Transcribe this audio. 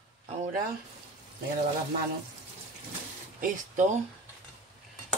Ahora me voy a lavar las manos. Esto.